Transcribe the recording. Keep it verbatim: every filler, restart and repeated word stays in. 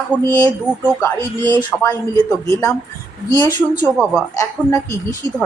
নিয়ে দুটো গাড়ি নিয়ে সবাই মিলে তো গেলাম। গিয়ে শুনছি ও বাবা, এখন নাকি ইলিশই ধরা।